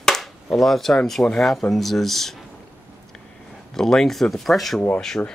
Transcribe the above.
A lot of times what happens is the length of the pressure washer.